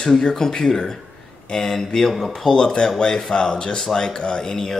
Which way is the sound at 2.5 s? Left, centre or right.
Centre.